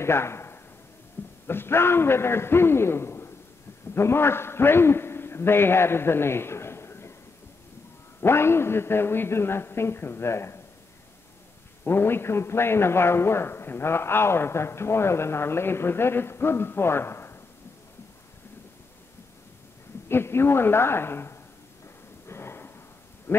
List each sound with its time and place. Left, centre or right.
0.0 s a man's voice: left
1.2 s a sound: left
1.5 s a man's voice: left
8.2 s a man's voice: left
11.8 s a man's voice: left
20.1 s a man's voice: left
22.3 s a sound: left